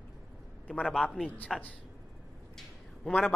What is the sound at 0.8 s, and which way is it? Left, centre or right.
Speech, centre.